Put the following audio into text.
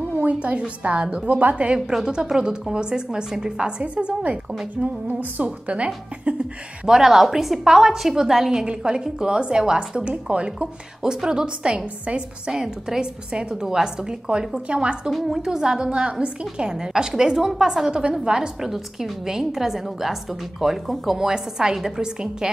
Muito ajustado. Vou bater produto a produto com vocês, como eu sempre faço, e vocês vão ver como é que não surta, né? Bora lá, o principal ativo da linha Glycolic Gloss é o ácido glicólico. Os produtos têm 6%, 3% do ácido glicólico, que é um ácido muito usado no skincare, né? Acho que desde o ano passado eu tô vendo vários produtos que vêm trazendo ácido glicólico, como essa saída pro skincare.